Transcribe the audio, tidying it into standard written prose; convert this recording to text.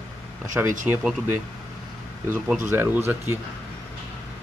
Na chavetinha ponto B. E os 1.0 usa aqui.